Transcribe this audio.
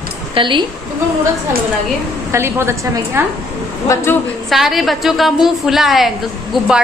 कली तुम लोग नूडल्स खाने बना के। कली बहुत अच्छा मैगी। हाँ बच्चों, सारे बच्चों का मुंह फुला है गुब्बारा।